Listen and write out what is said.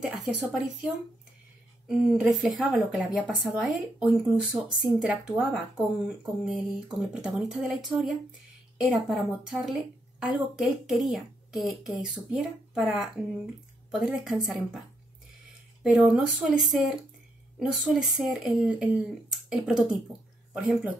Hacía su aparición, reflejaba lo que le había pasado a él o incluso si interactuaba con el protagonista de la historia, era para mostrarle algo que él quería que supiera para poder descansar en paz. Pero no suele ser el prototipo. Por ejemplo,